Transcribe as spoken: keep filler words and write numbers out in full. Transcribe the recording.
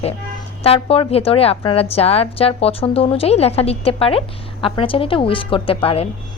তারপর ভেতরে আপনারা যার যার পছন্দ অনুযায়ী লেখা লিখতে পারেন, আপনারা চাইলে এটা উইশ করতে পারেন।